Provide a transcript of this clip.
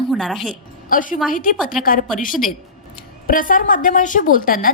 होणार आहे, अशी माहिती पत्रकार परिषदेत प्रसारमाध्यमांशी बोलताना.